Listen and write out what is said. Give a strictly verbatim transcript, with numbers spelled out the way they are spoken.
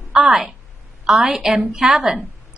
I. I am Kevin.